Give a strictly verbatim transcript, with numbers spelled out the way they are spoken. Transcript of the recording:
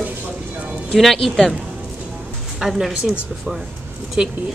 Do not eat them. I've never seen this before. You take the